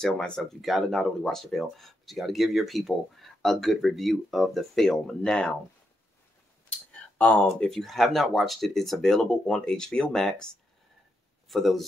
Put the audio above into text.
Tell myself, you got to not only watch the film, but you got to give your people a good review of the film. Now, if you have not watched it, it's available on HBO Max. For those